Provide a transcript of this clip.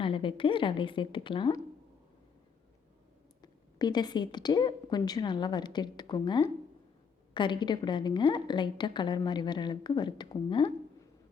அளவுக்கு ரவை சேர்த்துக்கலாம். இப்போ இதை சேர்த்துட்டு கொஞ்சம் நல்லா வறுத்து எடுத்துக்கோங்க. கருகிடக்கூடாதுங்க, லைட்டாக கலர் மாதிரி வர அளவுக்கு வறுத்துக்கோங்க.